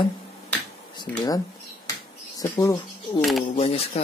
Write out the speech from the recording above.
9, 10. Banyak sekali.